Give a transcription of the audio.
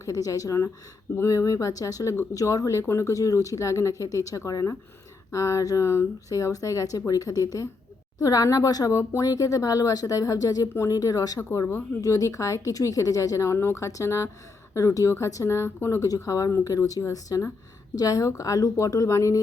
খেতে চাইছিল না, বমি বমি পাচ্ছে। আসলে জ্বর হলে কোনো কিছুই রুচি লাগে না, খেতে ইচ্ছা করে না। আর সেই অবস্থায় গেছে পরীক্ষা দিতে। তো রান্না বসাবো, পনির খেতে ভালোবাসে, তাই ভাবছি আজকে পনিরের রসা করব। যদি খায়, কিছুই খেতে চাইছে না, অন্নও খাচ্ছে না, রুটিও খাচ্ছে না, কোনো কিছু খাওয়ার মুখে রুচি হচ্ছে না। যাই হোক, আলু পটল বানিয়ে নিয়ে।